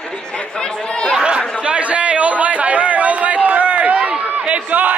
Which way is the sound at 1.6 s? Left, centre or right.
Right.